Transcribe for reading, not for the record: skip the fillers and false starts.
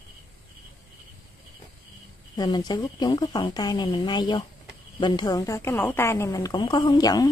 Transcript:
Rồi mình sẽ rút nhúng cái phần tay này mình may vô. Bình thường thôi, cái mẫu tay này mình cũng có hướng dẫn.